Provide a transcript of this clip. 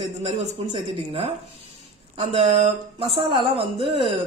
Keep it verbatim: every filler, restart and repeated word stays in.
இந்த மாதிரி ஒரு ஸ்பூன் சேர்த்துட்டிங்கன்னா அந்த மசாலாலாம் வந்து.